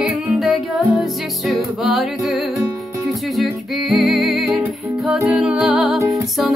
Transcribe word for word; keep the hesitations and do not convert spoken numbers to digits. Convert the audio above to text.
Gözyaşı vardı küçücük bir kadınla sana.